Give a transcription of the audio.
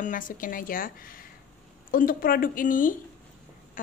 Masukin aja. Untuk produk ini.